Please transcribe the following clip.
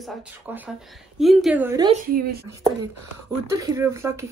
Орж ирэхгүй болохоор энд яг орой л хийвэл хэцүү. Тэгээд өдөр хэрвээ vlog.